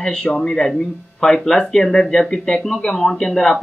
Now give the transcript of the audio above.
है Xiaomi Redmi 5 Plus के अंदर, जबकि टेक्नो कैमॉन के अंदर आप।